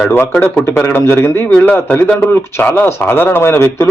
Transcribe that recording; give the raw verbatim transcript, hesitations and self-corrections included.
అక్కడే పుట్టి పెరగడం జరిగింది. వీళ్ళ తల్లిదండ్రులు చాలా సాధారణమైన వ్యక్తులు.